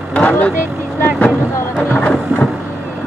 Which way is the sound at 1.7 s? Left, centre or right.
Left.